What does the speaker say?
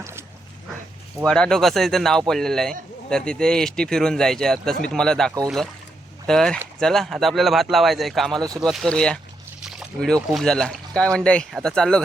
वडाटोक असं इथं नाव पडलेलं आहे. तर तिथे ST फिरून जायचे, आत्ताच मी तुम्हाला दाखवलं. तर चला, आता आपल्याला भात लावायचा आहे, कामाला सुरुवात करूया. व्हिडिओ खूप झाला. काय म्हणताय, आता चाललो.